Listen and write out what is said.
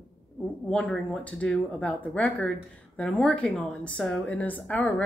Wondering what to do about the record that I'm working on. So in this our